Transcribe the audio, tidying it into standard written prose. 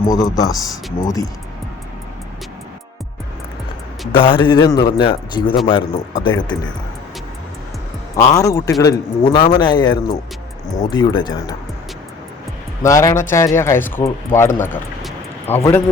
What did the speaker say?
ദാമോദർദാസ് മോദി. ദാരിദ്ര്യം നിറഞ്ഞ ജീവിതമായിരുന്നു അദ്ദേഹത്തിന്റേത്. 6 കുട്ടികളിൽ മൂന്നാമനായായിരുന്നു മോദിയുടെ ജനനം. നാരായണാചാര്യ ഹൈസ്കൂൾ, വാർഡ് നഗർ. അവിടെ.